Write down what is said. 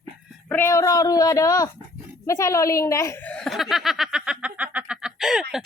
เร็วรอเรือเด้อ ไม่ใช่รอลิงเด้อ